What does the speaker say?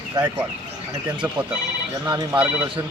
गायकवाड आणि त्यांचं पथक यांना आम्ही मार्गदर्शन.